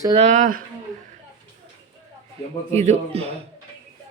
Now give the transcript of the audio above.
ಇದು.